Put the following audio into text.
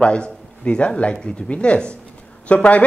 Price, these are likely to be less. So private.